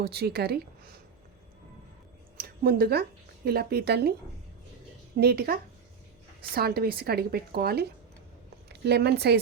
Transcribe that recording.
ఈ కర్రీ. ముందుగా ఇలా పీతల్ని నీట్గా సాల్ట్ వేసి కడిగి పెట్టుకోవాలి. Lemon size.